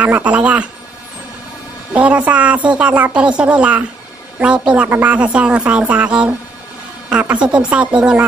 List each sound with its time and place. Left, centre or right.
0.0 s speech: centre
2.0 s a woman's voice: centre